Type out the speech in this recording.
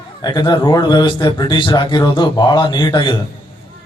ಯಾಕಂದ್ರೆ ರೋಡ್ ವ್ಯವಸ್ಥೆ ಬ್ರಿಟಿಷರು ಹಾಕಿರೋದು ಬಹಳ ನೀಟಾಗಿದೆ.